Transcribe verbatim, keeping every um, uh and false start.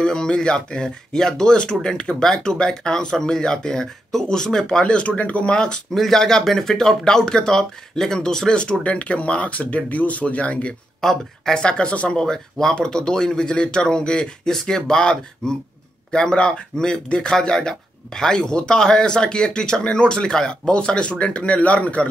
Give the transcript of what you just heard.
मिल जाते हैं या दो स्टूडेंट के back to back answer मिल जाते हैं, तो उसमें पहले स्टूडेंट को मार्क्स मिल जाएगा benefit of doubt के तहत, लेकिन दूसरे स्टूडेंट के मार्क्स डिड्यूस हो जाएंगे। अब ऐसा कैसे संभव है? वहां पर तो दो इन्विजिलेटर होंगे, इसके बाद कैमरा में देखा जाएगा। भाई होता है ऐसा कि एक टीचर ने नोट्स लिखाया, बहुत सारे स्टूडेंट ने लर्न कर।